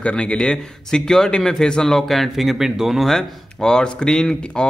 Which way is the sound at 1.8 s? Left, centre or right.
Centre.